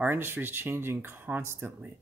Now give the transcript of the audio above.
Our industry is changing constantly.